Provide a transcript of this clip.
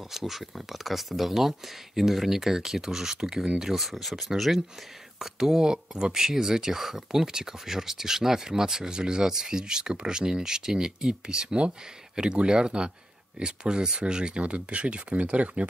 Слушает мои подкасты давно и наверняка какие-то уже штуки внедрил в свою собственную жизнь. Кто вообще из этих пунктиков, еще раз, тишина, аффирмация, визуализация, физическое упражнение, чтение и письмо регулярно использует в своей жизни? Вот пишите в комментариях, мне.